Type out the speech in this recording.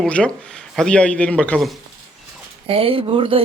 Vuracağım. Hadi gel gidelim bakalım. Hey, burada.